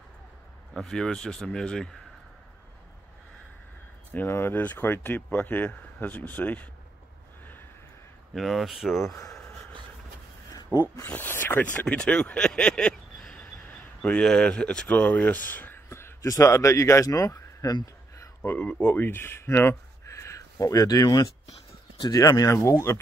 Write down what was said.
That view is just amazing. You know, it is quite deep back here, as you can see. You know, so... Oh, it's quite slippy too. But yeah, it's glorious. Just thought I'd let you guys know and what we are dealing with today. I mean, I woke up.